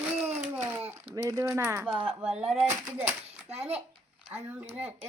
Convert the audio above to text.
ബലൂണാ? വളരെ ഞാൻ.